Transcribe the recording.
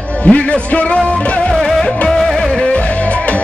Ile skoro.